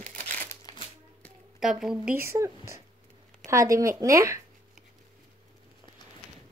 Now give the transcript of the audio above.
Double decent. Paddy McNair.